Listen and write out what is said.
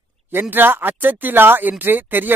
என்ற அச்சத்திலா என்று தெரிய.